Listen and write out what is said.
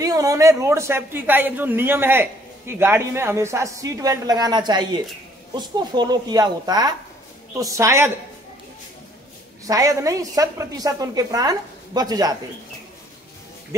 उन्होंने road safety का एक जो नियम है कि गाड़ी में हमेशा सीट बेल्ट लगाना चाहिए, उसको फॉलो किया होता तो शायद, शायद नहीं, 100% उनके प्राण बच जाते।